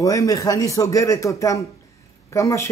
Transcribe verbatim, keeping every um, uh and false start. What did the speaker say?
רואים איך אני סוגרת אותם כמה.